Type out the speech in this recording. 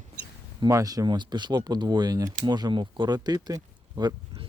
Бачимо, ось пішло подвоєння. Можемо вкоротити.